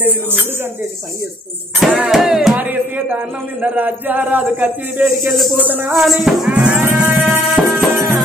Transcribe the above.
3 గంటలు పని చేసుకుంటారు. భార్య సీత అన్నం నిన్న రాజ్యారాజు కత్తిని బయటికి వెళ్ళిపోతున్నా అని.